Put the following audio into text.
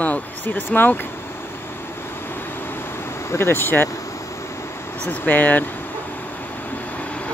Smoke. See the smoke? Look at this shit. This is bad.